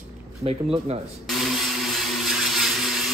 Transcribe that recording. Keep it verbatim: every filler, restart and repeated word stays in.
Make them look nice.